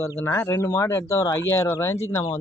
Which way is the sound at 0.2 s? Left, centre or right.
Left.